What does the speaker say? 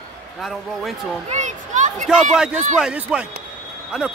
Now I don't roll into him. Let's go, Blake. This way, this way. I know.